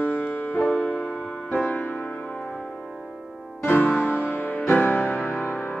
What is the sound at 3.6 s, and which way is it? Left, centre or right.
Music, left.